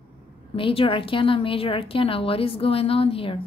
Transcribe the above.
Major Arcana, Major Arcana, what is going on here?